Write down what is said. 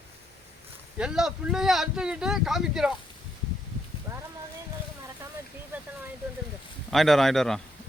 எல்லா புல்லையும் அறுத்துக்கிட்டு காமிக்கிறோம். வரும்போதே எங்களுக்கு மறக்காம டீ பத்தனம் வாங்கிட்டு வந்துருங்க. வாங்கிட்டு வரோம், வாங்கிட்டு வரோம்.